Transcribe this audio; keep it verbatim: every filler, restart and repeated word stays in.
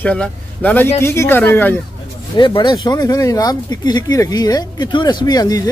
ماشاءاللہ۔ لالہ جی، کی کی کر رہے ہو اج؟ ایہہ بڑے سوہنے سوہنے جناب ٹکی شکی رکھی ہے، کتھوں ریسپی آندی جے؟